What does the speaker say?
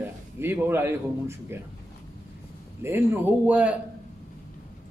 ليه بقول عليه هرمون شجاع؟ لأنه هو.